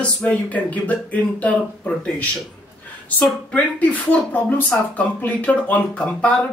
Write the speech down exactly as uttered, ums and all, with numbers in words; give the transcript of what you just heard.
This way you can give the interpretation. So twenty-four problems I have completed on comparative.